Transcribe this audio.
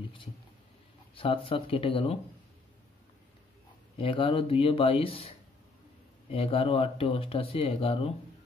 লিখছি, 7 7 কেটে গেল, 11 2 22, 11 8 88, 11।